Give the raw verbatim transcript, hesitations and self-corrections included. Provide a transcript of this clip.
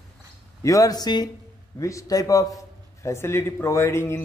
You are see which type of facility providing in.